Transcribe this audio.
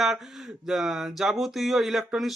যাবতীয় ইলেকট্রনিক্স।